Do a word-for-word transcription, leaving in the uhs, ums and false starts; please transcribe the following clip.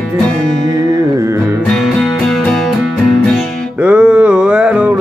Years. No, I don't.